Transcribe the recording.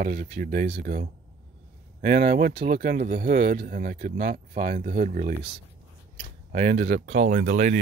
It a few days ago, and I went to look under the hood and I could not find the hood release. I ended up calling the lady.